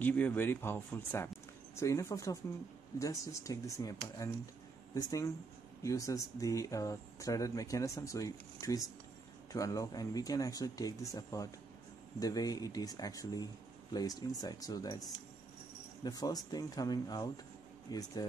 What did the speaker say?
Give you a very powerful zap. So enough of talking, just take this thing apart. And this thing uses the threaded mechanism, so you twist to unlock, and we can actually take this apart the way it is actually placed inside. So that's the first thing coming out is the